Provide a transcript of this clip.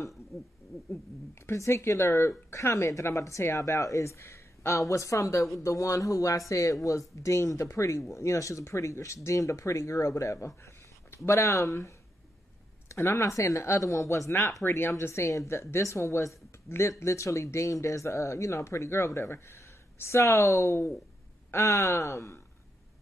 Particular comment that I'm about to tell y'all about is was from the one who I said was deemed the pretty one. You know, she was deemed a pretty girl, whatever. But and I'm not saying the other one was not pretty. I'm just saying that this one was literally deemed as a, you know, a pretty girl, whatever. So,